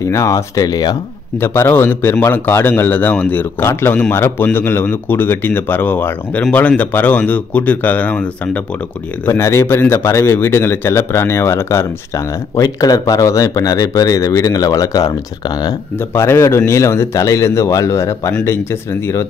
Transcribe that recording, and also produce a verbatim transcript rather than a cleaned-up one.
பார்த்தீங்கன்னா ஆஸ்திரேலியா. இந்த பறவை வந்து பெரும்பாலும் காடுங்களில் தான் வந்து இருக்கும். காட்டில் வந்து மரப்பொந்துங்களில் வந்து கூடு கட்டி இந்த பறவை வாழும். பெரும்பாலும் இந்த பறவை வந்து கூட்டிற்காக தான் வந்து சண்டை போடக்கூடியது. இப்போ நிறைய பேர் இந்த பறவையை வீடுகளை செல்ல பிராணியாக வளர்க்க ஆரம்பிச்சிட்டாங்க. ஒயிட் கலர் பறவை தான் இப்போ நிறைய பேர் இதை வீடுங்களை வளர்க்க ஆரம்பிச்சிருக்காங்க. இந்த பறவையோட நீளம் வந்து தலையிலேருந்து வால் வர பன்னெண்டு இன்ச்சஸ்லேருந்து இருபத்தி.